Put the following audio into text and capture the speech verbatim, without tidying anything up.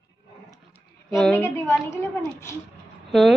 ये आपने क्या दिवाली के लिए बनाई थी? हम्म।